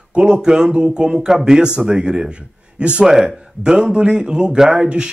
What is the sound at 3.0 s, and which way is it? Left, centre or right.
Speech, centre.